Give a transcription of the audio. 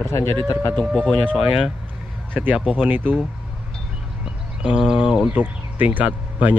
Jadi tergantung pohonnya, soalnya setiap pohon itu untuk tingkat banyak.